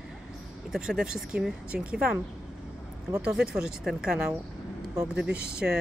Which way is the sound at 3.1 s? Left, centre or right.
Centre.